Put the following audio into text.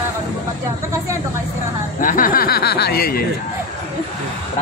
Kalau 24 jam, ntar kasihan dong nggak istirahat. Iya.